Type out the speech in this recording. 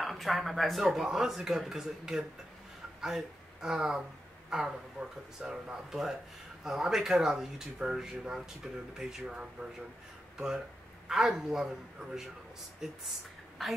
I'm trying my best. No, but honestly, God, because again, I don't know if I'm gonna cut this out or not, but I may cut out the YouTube version. I'll keep it in the Patreon version. But I'm loving originals. It's I